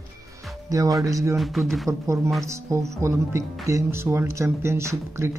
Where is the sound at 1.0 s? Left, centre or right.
Right.